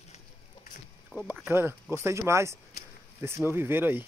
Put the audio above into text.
Ficou bacana, gostei demais desse meu viveiro aí.